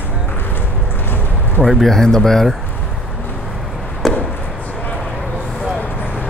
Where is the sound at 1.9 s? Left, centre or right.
Centre.